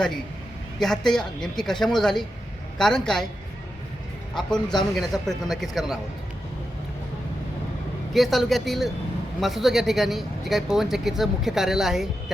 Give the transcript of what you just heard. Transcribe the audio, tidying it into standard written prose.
झाली. ती हत्या नेमकी कशामुळे झाली, कारण काय, आपण जाणून घेण्याचा प्रयत्न नक्कीच करणार आहोत. केज तालुक्यातील मस्साजोग या ठिकाणी जे काही पवनचक्कीचं मुख्य कार्यालय आहे.